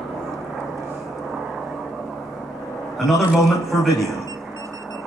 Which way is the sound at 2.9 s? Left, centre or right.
Centre.